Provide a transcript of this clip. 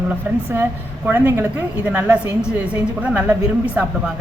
ஃப்ரெண்ட்ஸுங்க, குழந்தைங்களுக்கு இது நல்லா செஞ்சு கொடுத்தா நல்லா விரும்பி சாப்பிடுவாங்க.